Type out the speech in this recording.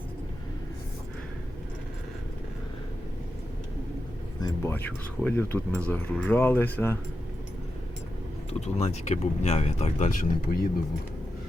Не бачу сходів, тут ми загружалися. Тут вона тільки бубняві, так далі не поїду, бо.